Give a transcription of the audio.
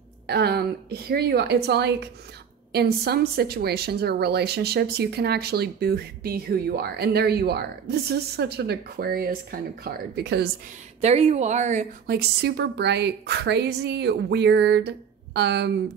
Here you are. It's like in some situations or relationships, you can actually be who you are. And there you are. This is such an Aquarius kind of card because there you are, like super bright, crazy, weird,